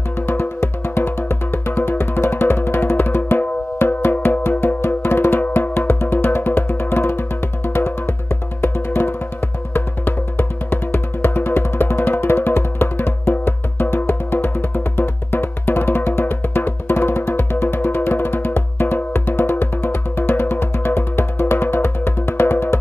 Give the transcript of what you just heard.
(no speech)